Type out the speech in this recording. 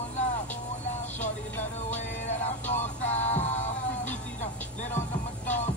Shorty love the way that I flow south. Free greasy though, let on my dog.